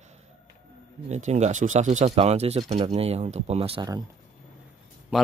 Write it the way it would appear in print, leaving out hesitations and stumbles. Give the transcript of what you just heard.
Jadi nggak susah-susah banget sih sebenarnya ya untuk pemasaran.